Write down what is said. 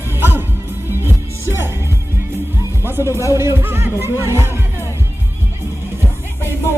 อ่ะ เช่ มาสนุกแล้ววันนี้เราแจกขนมด้วยนะฮะ